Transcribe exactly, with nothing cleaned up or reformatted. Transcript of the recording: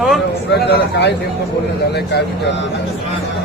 ओमराज दादा, काय नेमकं बोलणं झालंय, काय विचार?